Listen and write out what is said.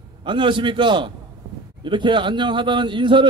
안녕하십니까? 이렇게 안녕하다는 인사를.